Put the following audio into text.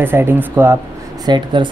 Settings को आप set कर।